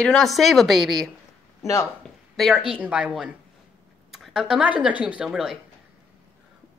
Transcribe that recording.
Do not save a baby. No, they are eaten by one. Imagine their tombstone, really.